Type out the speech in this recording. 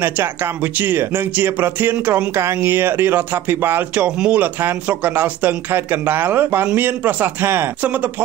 ចក្រកម្ពុជា និងជាប្រធានក្រុមការងាររាជរដ្ឋាភិបាលចុះមូលដ្ឋានស្រុកកណ្ដាលស្ទឹងខេត្តកណ្ដាល បានមានប្រសាសន៍ថា សមិទ្ធផល